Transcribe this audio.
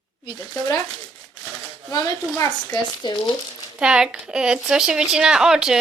Widać, dobra? Mamy tu maskę z tyłu. Tak, co się wycina oczy.